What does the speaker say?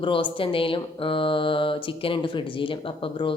Broast എന്തെങ്കിലും chicken ഉണ്ട് ഫ്രിഡ്ജിൽ, അപ്പോൾ.